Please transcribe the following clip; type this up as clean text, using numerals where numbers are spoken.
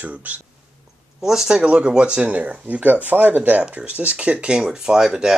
Tubes. Well, let's take a look at what's in there. You've got 5 adapters. This kit came with 5 adapters.